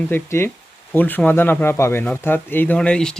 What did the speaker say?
কিন্তু একটি ফুল সমাধান আপনারা পাবেন। অর্থাৎ এই ধরনের।